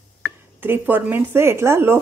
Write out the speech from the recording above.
3-4 minutes ఇట్లా లో.